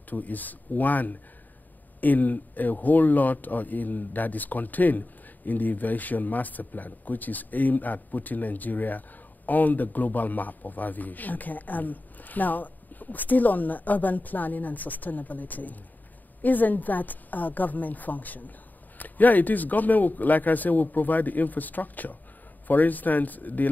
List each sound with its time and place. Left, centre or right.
0.1 s speech: left